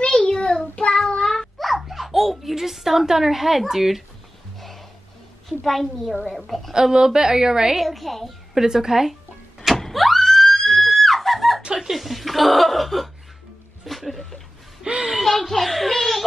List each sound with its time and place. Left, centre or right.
0.0 s child singing: left
1.0 s child singing: centre
1.6 s a child's voice: centre
4.6 s music: centre
5.5 s speech: centre
6.7 s a woman's voice: centre
7.7 s speech: centre
8.5 s a woman's voice: centre
9.8 s a sound: centre
11.6 s a sound: centre
13.8 s music: centre
15.1 s speech: centre